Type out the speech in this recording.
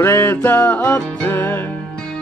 れだって。